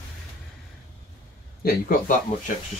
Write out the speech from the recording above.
Yeah, you've got that much extra